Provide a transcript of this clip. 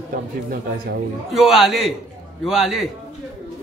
T ap viv nan kay sa yo? Yo ale, yo ale.